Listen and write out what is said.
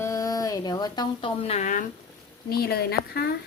ย เดี๋ยวก็ต้องต้มน้ำ นี่เลยนะคะ